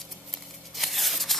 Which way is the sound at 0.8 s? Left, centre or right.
Centre.